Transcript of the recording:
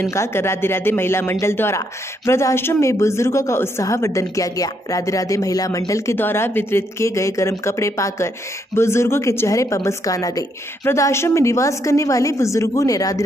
कर राधे राधे महिला मंडल द्वारा वृद्धाश्रम में बुजुर्गों का उत्साहवर्धन किया गया। राधे राधे महिला मंडल के द्वारा वितरित किए गए गर्म कपड़े पाकर बुजुर्गों के चेहरे पर मुस्कान आ गई। वृद्धाश्रम में निवास करने वाले बुजुर्गों ने राधे।